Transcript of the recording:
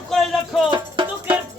করে দেখো, চোখের।